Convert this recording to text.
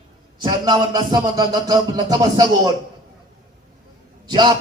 चरणावर नतमस्तक होऊन ज्या.